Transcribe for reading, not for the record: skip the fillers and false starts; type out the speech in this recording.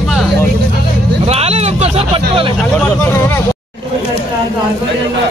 రాలేదు, ఇంకోసారి పట్టుకోవాలి. ఆధ్వర్యంలో.